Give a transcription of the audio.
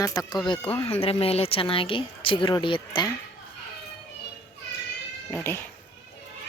ತಕ್ಕೋಬೇಕು ಅಂದರೆ ಮೇಲೆ ಚೆನ್ನಾಗಿ ಚಿಗುರೊಡೆಯುತ್ತೆ ನೋಡಿ.